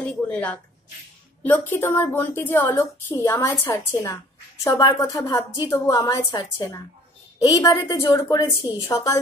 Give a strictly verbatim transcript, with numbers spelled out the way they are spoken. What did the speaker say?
গুনে রাখ। লক্ষ্মী তোমার বোনটি যে অলক্ষ্মী, আমায় ছাড়ছে না। সবার কথা ভাবছি, তবু আমায় ছাড়ছে না। এইবারেতে জোর করেছি সকাল।